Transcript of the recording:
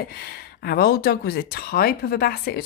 Our old dog was a type of a basset. It was